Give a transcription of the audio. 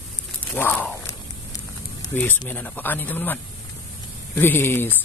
Wow. Wih, mainan apaan nih teman-teman? Wih,